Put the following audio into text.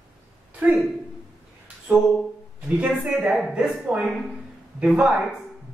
3. So we can say that this point divides